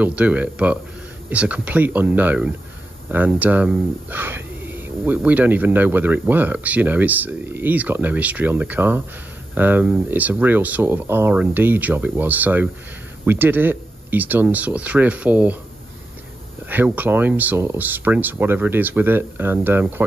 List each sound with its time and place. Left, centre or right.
0.0 s speech: centre
16.6 s speech: centre